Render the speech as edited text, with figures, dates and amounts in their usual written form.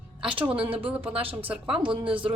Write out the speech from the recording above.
А що, вони не били по нашим церквам? Вони не